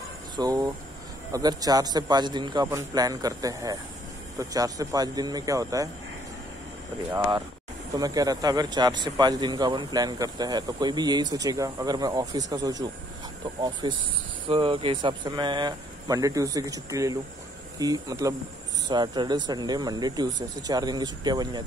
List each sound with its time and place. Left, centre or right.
0.4 s speech: centre
7.1 s speech: centre
13.8 s speech: centre